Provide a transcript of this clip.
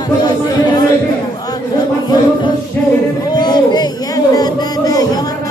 Take a step of faith.